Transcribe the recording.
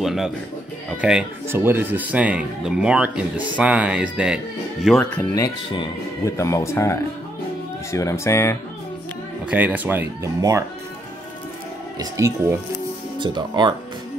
Another. Okay, so what is it saying? The mark and the sign is that your connection with the Most High. You see what I'm saying? Okay, that's why the mark is equal to the ark.